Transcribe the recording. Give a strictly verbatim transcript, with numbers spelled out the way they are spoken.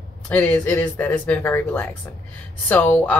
It is, it is that it's been very relaxing. So, uh,